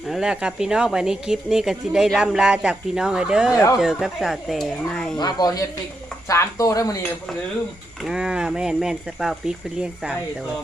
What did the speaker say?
เอาละครับพี่น้องวันนี้คลิปนี้ก็สิได้ล่ำลาจากพี่น้องเลยเด้อเจอกับสาวแต่ใหม่ มาบอเฮ็ดปีกสามโต้ได้มื้อนี้ลืม แม่นแม่นสเปาปีกเพิ่นเลี้ยงสามตัว